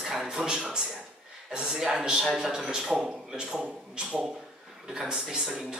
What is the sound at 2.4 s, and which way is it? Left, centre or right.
A man's voice, right.